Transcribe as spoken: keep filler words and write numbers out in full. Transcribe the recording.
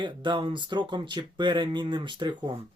даунстроком чи перемінним штрихом.